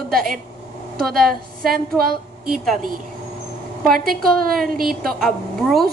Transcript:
To the central Italy, particularly to Abruzzo.